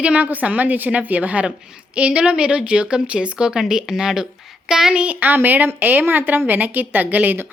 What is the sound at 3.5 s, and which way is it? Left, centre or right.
A woman's voice, centre.